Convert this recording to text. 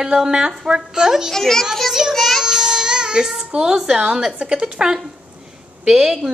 Little math workbook. Your school zone. Let's look at the front. Big.